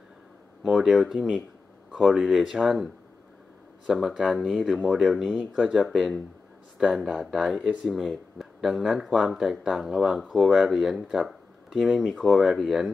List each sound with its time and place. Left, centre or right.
0.7 s speech: centre